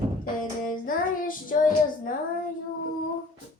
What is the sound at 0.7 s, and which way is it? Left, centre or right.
Child singing, left.